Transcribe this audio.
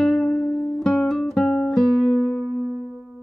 (no speech)